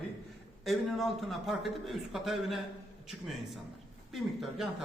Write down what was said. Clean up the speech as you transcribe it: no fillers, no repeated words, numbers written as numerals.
Evinin altına park edip üst kata evine çıkmıyor insanlar. Bir miktar yan